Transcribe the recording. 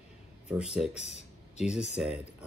Verse 6, Jesus said,